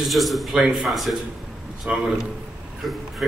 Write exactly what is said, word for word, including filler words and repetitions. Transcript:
Is just a plain facet, so I'm going to create.